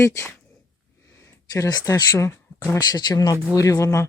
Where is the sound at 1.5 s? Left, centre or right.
Left.